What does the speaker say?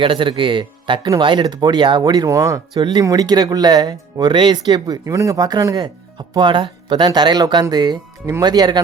கிடச்சிருக்கு, டக்குன்னு வாயில் எடுத்து போடியா ஓடிடுவோம் சொல்லி முடிக்கிறக்குள்ள ஒரே எஸ்கேப்பு. இவனுங்க பார்க்குறானுங்க. அப்பாடா இப்போதான் தரையில் உட்காந்து நிம்மதியாக இருக்கான்.